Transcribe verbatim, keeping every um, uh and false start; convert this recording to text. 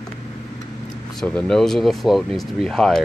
So the nose of the float needs to be higher.